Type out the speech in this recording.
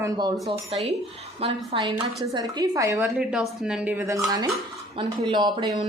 Bowls వస్తాయి. మనకి పైన వచ్చేసరికి ఫైబర్ లిడ్ వస్తుందండి. ఈ విధంగానే మనకి లోపల ఏమున్నా.